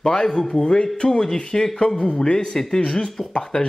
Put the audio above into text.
Bref, vous pouvez tout modifier comme vous voulez, c'était juste pour partager.